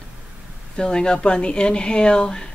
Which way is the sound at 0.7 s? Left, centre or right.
Centre.